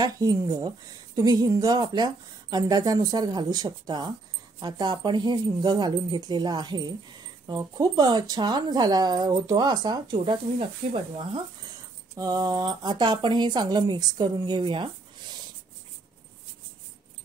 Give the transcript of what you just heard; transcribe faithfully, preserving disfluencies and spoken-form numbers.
हिंग. तुम्ही हिंग आपल्या अंदाजानुसार घालू शकता. आता आपण हे हिंग घालून घेतलेलं आहे. खूप छान झाला होतो असा चिवडा, तुम्ही नक्की बनवा हा. आता आपण हे चांगलं मिक्स करून घेऊया.